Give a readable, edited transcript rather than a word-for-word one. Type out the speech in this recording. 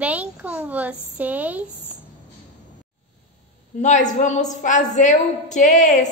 Bem com vocês? Nós vamos fazer o quê?